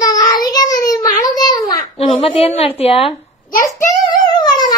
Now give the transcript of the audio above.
ಅದಕ್ಕೆ ನಾನು ಮಾಡೋದೇ ಇಲ್ಲ. ಮತ್ತೇನ್ ಮಾಡ್ತೀಯಾ? ಜಸ್ಟ್ ಮಾಡಲ್ಲ.